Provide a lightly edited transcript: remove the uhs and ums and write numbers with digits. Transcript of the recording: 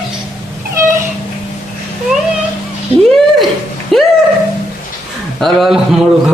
હાલો હાલો, મોડું.